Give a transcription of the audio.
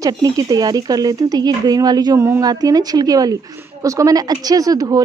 चटनी की तैयारी कर लेती हूँ। तो ये ग्रीन वाली जो मूंग आती है ना छिलके वाली, उसको मैंने अच्छे से धो।